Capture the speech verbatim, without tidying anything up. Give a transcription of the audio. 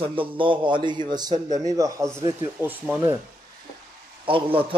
Sallallahu aleyhi ve sellemi ve Hazreti Osman'ı ağlatan.